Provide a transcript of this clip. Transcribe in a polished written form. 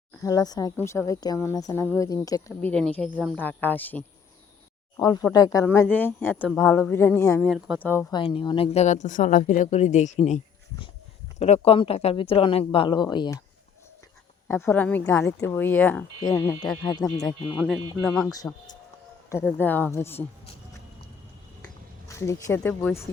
Hello, আসসালামু আলাইকুম, সবাই কেমন আছেন? আমি ওই দিনকে একটা বিরিয়ানি খাইছিলাম ঢাকা আসি। অল্প টাকার মাঝে এত ভালো বিরিয়ানি আমি আর কোথাও পাইনি। অনেক জায়গা তো চলাফেরা করে দেখি নাই, ওটা কম টাকার ভিতরে অনেক ভালো ইয়া। এরপর আমি গাড়িতে বইয়া বিরিয়ানিটা খাইলাম। দেখেন অনেকগুলো মাংস তাতে দেওয়া হয়েছে। রিক্সাতে বইছি।